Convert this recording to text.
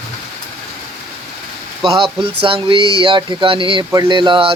पहा, फुलसांगवी या ठिकाणी पडलेला.